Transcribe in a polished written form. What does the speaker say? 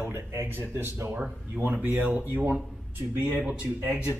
Able to exit this door. You want to be able to exit.